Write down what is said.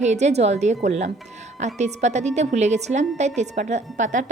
ভেজে জল দিয়ে করলাম। আর তেজপাতা দিতে ভুলে গেছিলাম, তাই তেজপাতাটা।